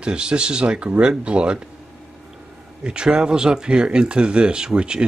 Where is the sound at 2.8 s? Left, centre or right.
Centre.